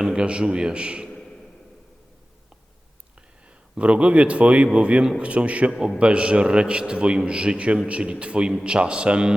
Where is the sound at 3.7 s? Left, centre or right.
Right.